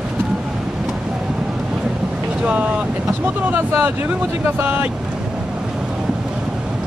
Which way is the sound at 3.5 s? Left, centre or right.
Right.